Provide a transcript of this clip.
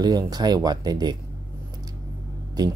เรื่องไข้หวัดในเด็ก จ